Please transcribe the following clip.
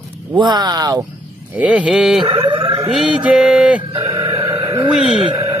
Wow. Hehe. DJ. Wih.